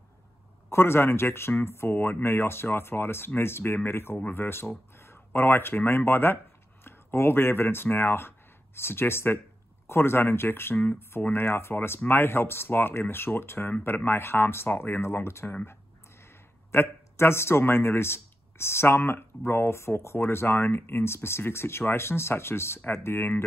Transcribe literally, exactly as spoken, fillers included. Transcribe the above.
Cortisone injection for knee osteoarthritis needs to be a medical reversal. What do I actually mean by that? All the evidence now suggests that cortisone injection for knee arthritis may help slightly in the short term, but it may harm slightly in the longer term. That does still mean there is some role for cortisone in specific situations, such as at the end